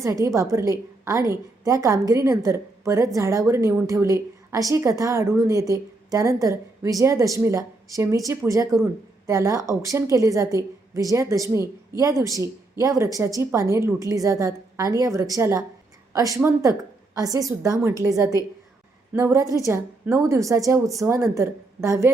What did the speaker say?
साठी वापरले आणि त्या कामगिरीनंतर परत झाडावर नेऊन ठेवले, अशी कथा आढळून येते. त्यानंतर विजयादशमीला शमीची पूजा करून त्याला औक्षण केले जाते. विजयादशमी या दिवशी या वृक्षाची पाने लुटली जातात आणि या वृक्षाला अश्मंतक असे सुद्धा म्हटले जाते. नवरात्रीच्या 9 दिवसाच्या उत्सवानंतर 10व्या.